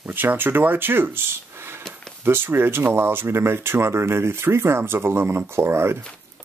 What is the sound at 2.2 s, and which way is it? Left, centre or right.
Speech, right.